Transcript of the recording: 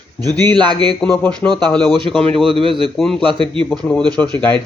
যদি লাগে কোনো প্রশ্ন, তাহলে অবশ্যই কমেন্টে বলে দিবে যে কোন ক্লাসের কী প্রশ্ন তোমাদের সরাসরি গাইড।